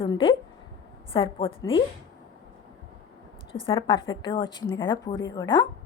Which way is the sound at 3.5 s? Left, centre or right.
Left.